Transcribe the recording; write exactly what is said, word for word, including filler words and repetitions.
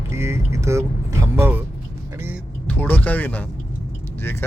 की इथं थांबावं आणि थोडं का होईना जे काय.